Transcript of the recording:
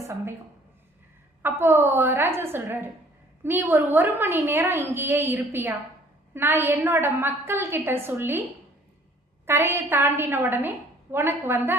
சந்தேகம். அப்போது ராஜா சொல்கிறாரு, நீ ஒரு மணி நேரம் இங்கேயே இருப்பியா? நான் என்னோட மக்கள்கிட்ட சொல்லி கரையை தாண்டின உடனே உனக்கு வந்து